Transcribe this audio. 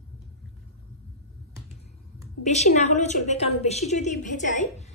বেশি না হলেও চলবে, কারণ বেশি যদি ভেজাই।